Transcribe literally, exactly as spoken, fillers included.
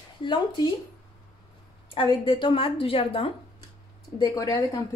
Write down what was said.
Lentilles avec des tomates du jardin, décorées avec un peu.